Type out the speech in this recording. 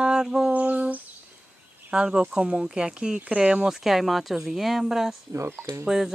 Árbol. Algo común que aquí creemos que hay machos y hembras. Puedes.